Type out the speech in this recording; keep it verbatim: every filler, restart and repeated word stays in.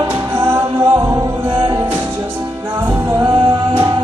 I know that it's just not enough.